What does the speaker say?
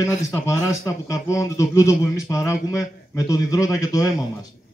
Απέναντι στα παράσιτα που καρπώνονται τον πλούτο που εμείς παράγουμε με τον ιδρώτα και το αίμα μας.